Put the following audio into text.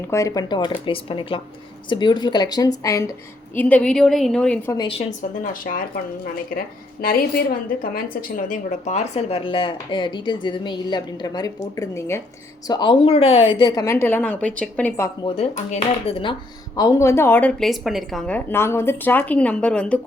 Enquiry பண்ணிட்டு order place பண்ணிக்கலாம். So beautiful collections. And இந்த வீடியோவில் இன்னொரு இன்ஃபர்மேஷன்ஸ் வந்து நான் ஷேர் பண்ணணும்னு நினைக்கிறேன். நிறைய பேர் வந்து கமெண்ட் செக்ஷனில் வந்து எங்களோட பார்சல் வரல, டீட்டெயில்ஸ் எதுவுமே இல்லை அப்படின்ற மாதிரி போட்டிருந்தீங்க. ஸோ அவங்களோட இது கமெண்ட் எல்லாம் நாங்கள் போய் செக் பண்ணி பார்க்கும்போது அங்கே என்ன இருந்ததுன்னா, அவங்க வந்து ஆர்டர் ப்ளேஸ் பண்ணியிருக்காங்க. நாங்கள் வந்து ட்ராக்கிங் நம்பர் வந்து